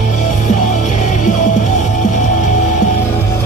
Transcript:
Stuck in your head.